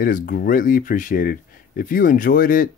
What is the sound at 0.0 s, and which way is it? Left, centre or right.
Speech, left.